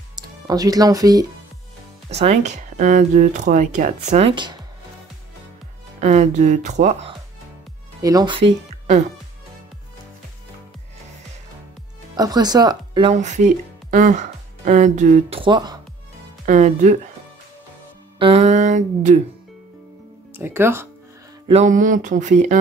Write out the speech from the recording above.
Ensuite, là, on fait 5. 1, 2, 3, 4, 5. 1, 2, 3. Et là, on fait 1. Après ça, là, on fait 1, 1, 2, 3. 1, 2, 1, 2. D'accord? Là, on monte, on fait 1,